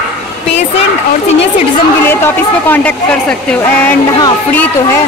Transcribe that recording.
Patient और senior citizen के लिए, तो आप इस पर कांटेक्ट कर सकते हो। एंड हाँ, फ्री तो है।